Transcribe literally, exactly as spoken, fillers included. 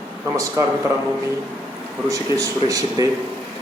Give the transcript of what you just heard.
नमस्कार मित्रांनो, मी ऋषिकेश सुरेश शिंदे.